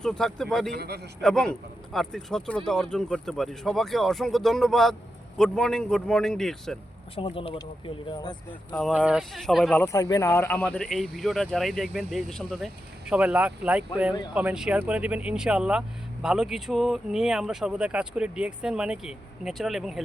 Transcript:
থাকতে পারি এবং আর্থিক সচ্ছলতা অর্জন করতে পারি। সবাইকে অসংখ্য ধন্যবাদ। Good morning, good morning DXN. অসংখ্য ধন্যবাদ আমার প্রিয় লিডার। আমার সবাই ভালো থাকবেন। আর আমাদের এই ভিডিওটা যারাই দেখবেন দেশ দেশান্তরে সবাই like, comment, share করে দিবেন। ইনশাআল্লাহ ভালো কিছু নিয়ে আমরা সর্বদা কাজ করি। ডিএক্সএন মানে কি ন্যাচারাল এবং হেলদি।